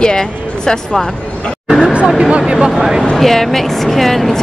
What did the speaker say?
Yeah, so that's fine. It looks like it might be a buffet. Yeah, Mexican,